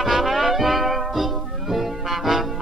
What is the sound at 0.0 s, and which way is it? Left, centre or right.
Music, centre.